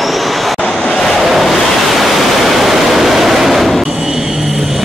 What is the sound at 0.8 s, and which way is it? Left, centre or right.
Waves, centre.